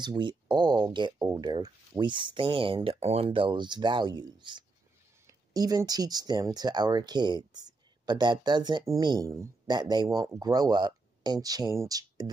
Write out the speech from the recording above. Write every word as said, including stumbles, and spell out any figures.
We all get older, we stand on those values, even teach them to our kids. But that doesn't mean that they won't grow up and change.